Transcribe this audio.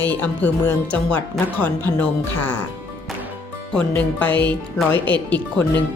อำเภอเมืองจังหวัดนครพนมค่ะ คนหนึ่งไปร้อยเอ็ดอีกคนหนึ่ง